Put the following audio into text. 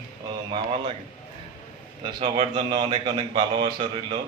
ও মামা লাগে। তো সবার জন্য অনেক অনেক ভালোবাসা রইল।